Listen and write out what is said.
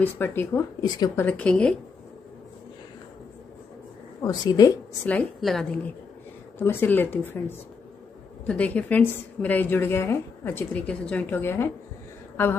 इस पट्टी को इसके ऊपर रखेंगे और सीधे सिलाई लगा देंगे। तो मैं सिल लेती हूँ फ्रेंड्स। तो देखिए फ्रेंड्स, मेरा ये जुड़ गया है, अच्छी तरीके से जॉइंट हो गया है। अब।